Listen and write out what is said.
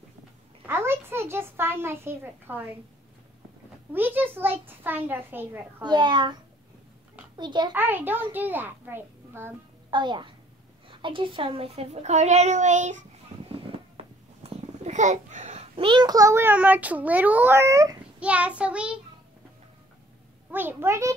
I like to just find my favorite card. We just like to find our favorite card. Yeah. We just... Alright, don't do that, right, love? Oh, yeah. I just found my favorite card anyways. Because me and Chloe are much littler. Yeah, so we... Wait, where did